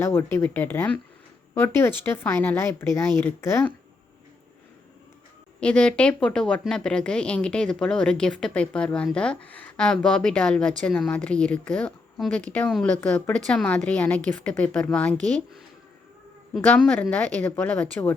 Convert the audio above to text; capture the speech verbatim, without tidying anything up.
ஒட்டி விட்டுடுறேன். ஒட்டி வச்சுட்டு ஃபைனலாக இப்படி தான் இருக்குது. இது டேப் போட்டு ஒட்டின பிறகு என்கிட்ட இது போல் ஒரு கிஃப்ட் பேப்பர் வந்து பாபி டால் வச்சு இந்த மாதிரி இருக்குது. உங்ககிட்ட உங்களுக்கு பிடிச்ச மாதிரியான கிஃப்ட் பேப்பர் வாங்கி கம் இருந்தால் இது போல் வச்சு.